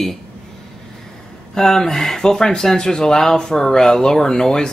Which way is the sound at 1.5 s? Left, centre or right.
Centre.